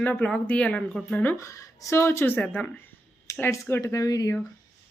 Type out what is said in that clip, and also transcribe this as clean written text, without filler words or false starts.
చిన్న blog తీయాలనుకుంటున్నాను. So చూసేద్దాం. Let's go to the video.